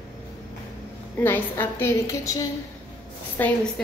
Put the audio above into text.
Nice updated kitchen, stainless steel.